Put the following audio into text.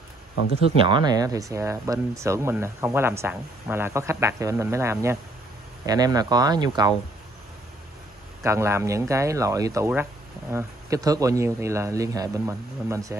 Còn kích thước nhỏ này thì sẽ bên xưởng mình không có làm sẵn mà là có khách đặt thì bên mình mới làm nha. Thì anh em nào có nhu cầu cần làm những cái loại tủ rack kích thước bao nhiêu thì là liên hệ bên mình, bên mình sẽ.